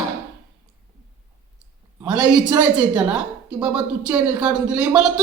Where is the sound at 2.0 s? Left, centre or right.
Centre.